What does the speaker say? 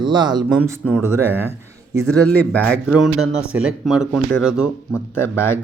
ಎಲ್ಲ ಆಲ್ಬಮ್ಸ್ ನೋಡಿದ್ರೆ ಇದರಲ್ಲಿ ಬ್ಯಾಕ್ಗ್ರೌಂಡನ್ನು ಸೆಲೆಕ್ಟ್ ಮಾಡ್ಕೊಂಡಿರೋದು ಮತ್ತು.